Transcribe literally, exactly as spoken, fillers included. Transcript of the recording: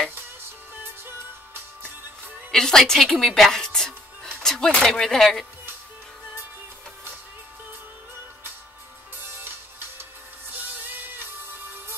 It's just like taking me back to, to when they were there.